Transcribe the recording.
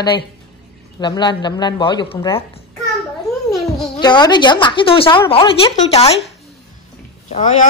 Đi. Lụm lên, lụm lên, bỏ dục thùng rác. Trời ơi, nó giỡn mặt với tôi sao nó bỏ nó dép tôi trời. Trời ơi.